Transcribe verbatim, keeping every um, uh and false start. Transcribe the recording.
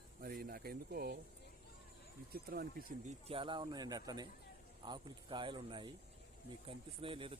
మరి నాకు ఎందుకో విచిత్రం అనిపించింది. చాలా ఉన్నాయండి అట్లనే ఆకులకి కాయలు ఉన్నాయి. మీకు కనిపిస్తున్నాయో లేదో.